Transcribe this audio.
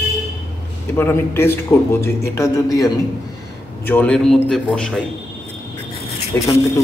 এবার আমি টেস্ট করব যে এটা যদি আমি জলের মধ্যে বসাই, এখান থেকে।